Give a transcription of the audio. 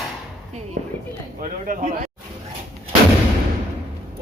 ওইটা ধরো।